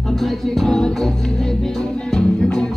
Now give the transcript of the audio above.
A mighty God is a living man. You can.